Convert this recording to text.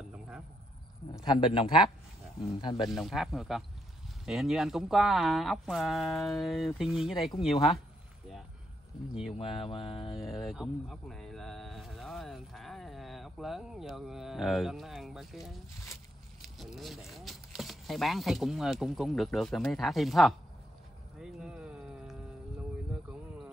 Đồng Tháp. Thanh Bình Đồng Tháp. Dạ. Ừ, Thanh Bình Đồng Tháp rồi con. Thì hình như anh cũng có ốc thiên nhiên ở đây cũng nhiều hả? Dạ. Cũng nhiều mà cũng ốc này là đó thả ốc lớn vô cho nó ăn ba cái rồi nó đẻ. Thấy bán thấy cũng được rồi mới thả thêm phải không? Thấy nó nuôi nó cũng.